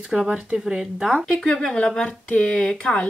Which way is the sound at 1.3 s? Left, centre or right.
Centre.